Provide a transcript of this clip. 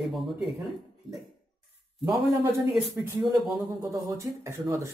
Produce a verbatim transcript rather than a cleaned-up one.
এই বন্ধনটি এখানে নেই। নর্মালি আমরা জানি এসপি থ্রি হলে বন্ধন কত হওয়া উচিত? একশো নয়।